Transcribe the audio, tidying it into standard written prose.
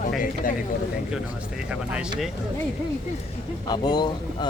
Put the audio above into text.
Thank you, thank you. Namaste. Have a nice day. അപ്പോൾ.